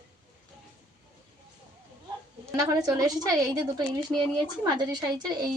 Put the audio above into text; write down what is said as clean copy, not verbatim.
রান্নাঘরে চলে এসেছে। আর এই যে দুটো ইলিশ নিয়ে নিয়েছি মাঝারি সাইজের, এই।